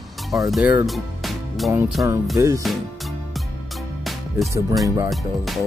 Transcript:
Or their long-term vision is to bring back those